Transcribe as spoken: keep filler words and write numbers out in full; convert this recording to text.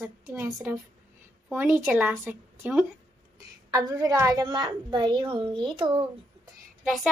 सकती, मैं सिर्फ फ़ोन ही चला सकती हूँ। अभी फ़िलहाल जब मैं बड़ी होंगी तो वैसे।